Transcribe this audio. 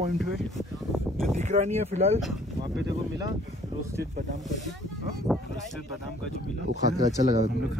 Point पे जो दिख रहा नहीं है फिलहाल। वहाँ पे देखो मिला रोस्टेड बादाम काजू, रोस्टेड बादाम काजू मिला, वो खा के अच्छा लगा। हम लोग।